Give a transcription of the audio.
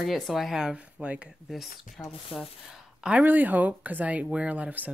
So I have like this travel stuff. I really hope, because I wear a lot of